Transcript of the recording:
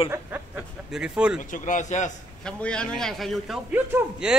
Beautiful. Muchas gracias. Saan mo yan, ano yan? Sa YouTube? YouTube. Yeah.